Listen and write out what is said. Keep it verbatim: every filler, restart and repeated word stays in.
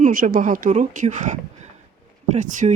Вже багато років працює.